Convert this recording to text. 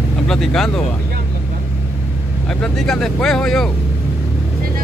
Están platicando, va. Ahí platican después, o yo.